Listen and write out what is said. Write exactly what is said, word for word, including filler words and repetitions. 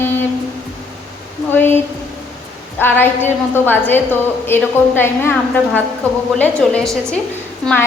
ওই আড়াইটের মতো বাজে। তো এরকম টাইমে আমরা ভাত খাবো বলে চলে এসেছি মায়ের।